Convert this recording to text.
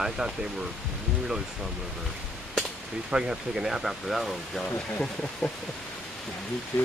I thought they were really slow movers. But he's probably gonna have to take a nap after that little jaunt. Yeah, me too.